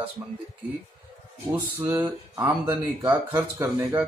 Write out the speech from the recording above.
मंदिर की, उस आमदनी का खर्च करने का।